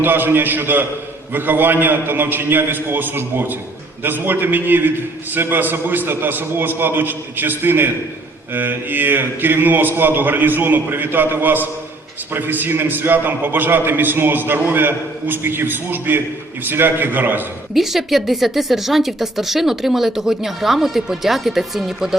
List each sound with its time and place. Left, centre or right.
0.0 s a man's voice: right
17.7 s a woman's voice: centre